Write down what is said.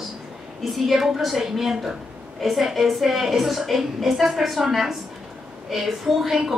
Y sí lleva un procedimiento. Estas personas fungen como